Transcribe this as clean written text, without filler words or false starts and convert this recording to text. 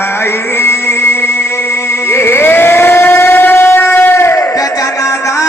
आई त्याच्या नादा.